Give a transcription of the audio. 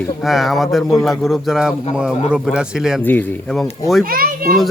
হ্যাঁ, আমাদের মোল্লা গ্রুপ যারা মুরব্বীরা ছিলেন জি জি। এবং ওই অনুযায়ী।